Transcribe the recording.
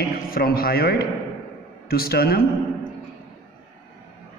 From hyoid to sternum.